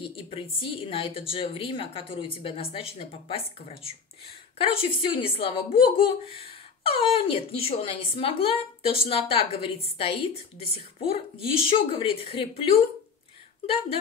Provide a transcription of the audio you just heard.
И прийти, и на это же время, которое у тебя назначено, попасть к врачу. Короче, все не слава богу. А, нет, ничего она не смогла. Тошнота, говорит, стоит до сих пор. Еще, говорит, хриплю. Да.